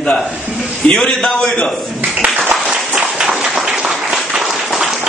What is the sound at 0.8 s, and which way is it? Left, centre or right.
Speech, left.